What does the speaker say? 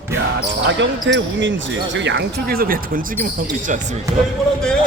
야, 좌경태, 우민지 지금 양쪽에서 그냥 던지기만 하고 있지 않습니까?